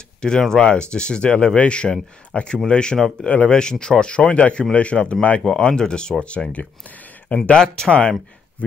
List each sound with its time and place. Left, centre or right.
0.2 s speech: centre
3.3 s speech: left
3.5 s speech: centre
5.4 s speech: centre
7.5 s speech: centre